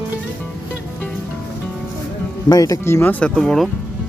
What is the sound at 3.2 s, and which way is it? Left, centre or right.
Speech, centre.